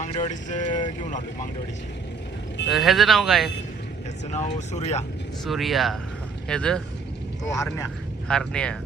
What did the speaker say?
मांगडेवाडीचं घेऊन आलोय, मांगडेवाडीची. ह्याचं नाव काय? याचं नाव सूर्या. सूर्या. ह्याचं? तो हरण्या. हरण्या.